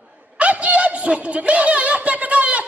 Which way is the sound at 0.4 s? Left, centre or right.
Right.